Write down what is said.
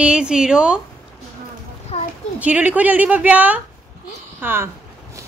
3 0 0 लिखो जल्दी भव्या। हाँ।